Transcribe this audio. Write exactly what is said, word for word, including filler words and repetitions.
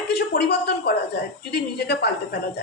কিছু পরিবর্তন করা যায় যদি নিজেকে পাল্টে ফেলা যায়।